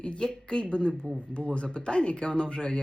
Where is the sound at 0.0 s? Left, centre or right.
Left.